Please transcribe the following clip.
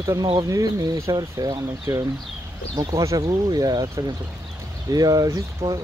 Totalement revenu, mais ça va le faire. Donc bon courage à vous et à très bientôt. Et juste pour